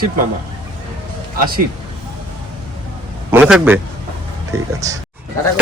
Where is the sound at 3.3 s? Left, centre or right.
Centre.